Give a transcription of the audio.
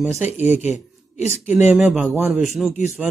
में से एक है। इस किले में भगवान विष्णु की स्वयं।